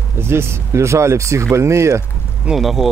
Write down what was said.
Здесь лежали психбольные, ну, на